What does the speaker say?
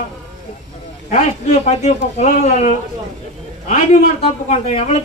Caste ప్రతి ఒక్క కులంలోనూ ఆది మాట తప్పుకుంటా ఎవరి.